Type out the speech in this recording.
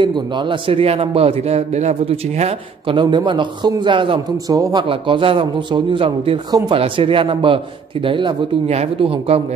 Của nó là serial number thì đấy là Vertu chính hãng. Còn đâu nếu mà nó không ra dòng thông số hoặc là có ra dòng thông số nhưng dòng đầu tiên không phải là serial number thì đấy là Vertu nhái, Vertu Hồng Kông.